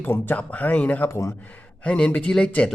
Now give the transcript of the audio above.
ผมจับให้นะครับผมให้เน้นไปที่เลข 7